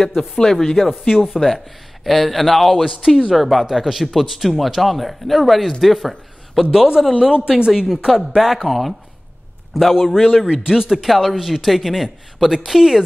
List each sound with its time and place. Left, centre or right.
0.0 s speech: centre
0.7 s speech: centre
1.1 s speech: centre
2.0 s speech: centre
2.7 s speech: centre
7.3 s speech: right
7.7 s speech: centre
9.9 s speech: centre
10.4 s speech: right
11.1 s speech: centre